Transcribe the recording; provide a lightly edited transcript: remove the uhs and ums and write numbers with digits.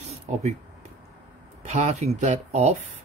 I'll be parting that off.